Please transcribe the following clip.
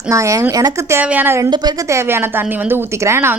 நான் எனக்கு தேவையான 2 பேருக்கு தேவையான தண்ணி வந்து ஊற்றிக்கிறேன். நான்.